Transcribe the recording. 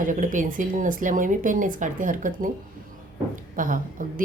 माझ्याकडे पेन्सिल नसल्यामुळे मी पेननेच काढते, हरकत नाही. पहा, अगदी.